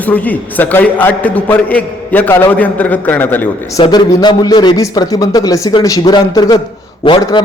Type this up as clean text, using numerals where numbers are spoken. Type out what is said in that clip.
रोजी सकाळी 8 ते दुपारी 1 या कालावधी अंतर्गत करण्यात आले होते. सदर विनामूल्य रेबीज प्रतिबंधक लसीकरण शिबिरांतर्गत वॉर्ड क्रमांक.